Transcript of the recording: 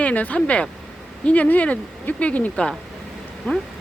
후에는 300, 2년 후에는 600이니까. 응?